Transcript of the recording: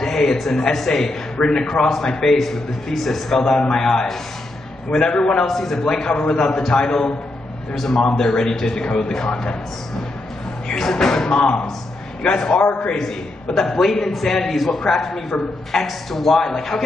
Day, it's an essay written across my face with the thesis spelled out in my eyes. When everyone else sees a blank cover without the title, there's a mom there ready to decode the contents. Here's the thing with moms. You guys are crazy, but that blatant insanity is what crafted me from X to Y. Like, how can